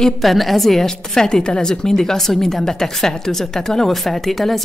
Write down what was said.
Éppen ezért feltételezzük mindig azt, hogy minden beteg fertőzött. Tehát valahol feltételezzük,